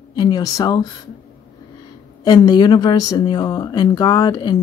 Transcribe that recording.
in yourself, in the universe, in God, in